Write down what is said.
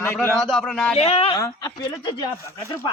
આપણે ના દો, આપણે ના. લે, આ પેલો તો જે આ ભગત.